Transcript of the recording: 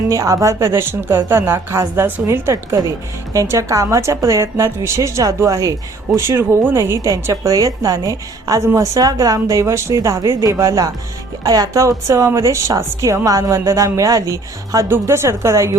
यांनी आभार प्रदर्शन करताना खासदार सुनील तटकरे यांच्या कामाच्या प्रयत्नात विशेष जादू आहे. उशीर होऊनही त्यांच्या प्रयत्नाने आज म्हसळा ग्रामदैवत श्री धावीर देवाला यात्रा उत्सवामध्ये शासकीय मानवंदना मिळाली. हा दुग्ध शर्करा.